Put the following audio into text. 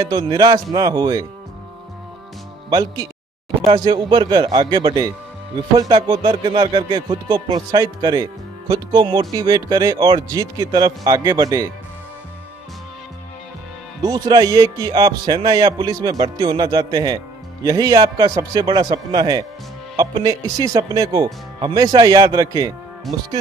तो निराश ना होए, बल्कि से उभर कर आगे बढ़े। विफलता को दरकिनार करके खुद को प्रोत्साहित करे, खुद को मोटिवेट करे और जीत की तरफ आगे बढ़े। दूसरा ये कि आप सेना या पुलिस में भर्ती होना चाहते हैं, यही आपका सबसे बड़ा सपना है। अपने इसी सपने को हमेशा याद रखें। मुश्किल।